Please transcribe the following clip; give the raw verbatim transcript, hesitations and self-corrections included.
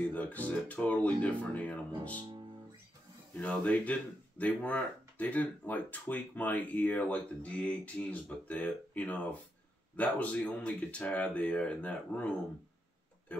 Either, because they're totally different animals. You know, they didn't, they weren't, they didn't like tweak my ear like the D eighteens, but they, you know, if that was the only guitar there in that room, it